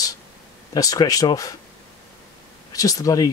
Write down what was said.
That's scratched off. It's just the bloody